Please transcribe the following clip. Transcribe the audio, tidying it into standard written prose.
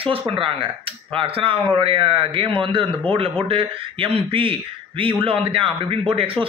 Expose பண்ணுறாங்க. இப்போ அர்ச்சனா அவங்களுடைய கேம் வந்து அந்த போர்டில் போட்டு MP V உள்ளே வந்துட்டான் அப்படி இப்படின்னு போட்டு எக்ஸ்போஸ்.